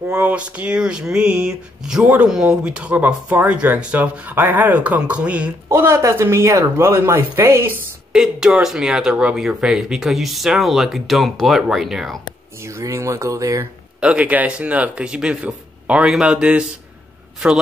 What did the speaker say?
Well, excuse me. You're the one who be talking about fire dragon stuff. I had to come clean. Well, that doesn't mean you had to rub in my face. It does mean I have to rub in your face because you sound like a dumb butt right now. You really want to go there? Okay, guys, enough, because you've been arguing about this for